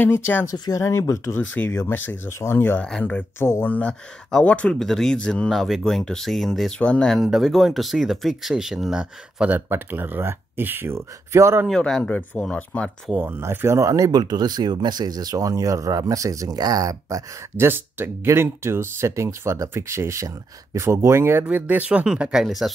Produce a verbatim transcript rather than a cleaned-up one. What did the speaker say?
Any chance if you are unable to receive your messages on your Android phone, uh, what will be the reason uh, we're going to see in this one, and we're going to see the fixation uh, for that particular uh, issue. If you are on your Android phone or smartphone, if you are unable to receive messages on your uh, messaging app, just get into settings for the fixation. Before going ahead with this one, kindly subscribe.